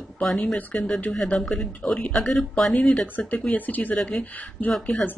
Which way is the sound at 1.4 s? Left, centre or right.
Centre.